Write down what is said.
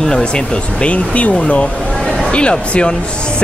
1921. Y la opción C.